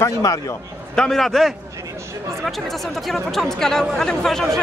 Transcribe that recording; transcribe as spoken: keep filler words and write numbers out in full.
Pani Mario, damy radę? No zobaczymy, to są dopiero początki, ale, ale uważam, że